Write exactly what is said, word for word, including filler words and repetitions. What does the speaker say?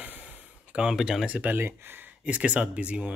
काम पे जाने से पहले इसके साथ बिज़ी हुए।